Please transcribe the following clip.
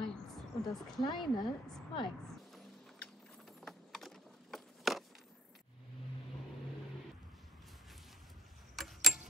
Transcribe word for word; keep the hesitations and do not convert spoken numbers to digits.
Meins. Und das Kleine ist meins.